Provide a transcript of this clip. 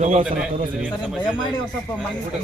Sir, ದಯಮಾಡಿ ಒಂದ್ ಸ್ವಲ್ಪ.